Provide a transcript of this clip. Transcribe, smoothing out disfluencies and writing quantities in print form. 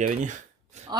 Venir.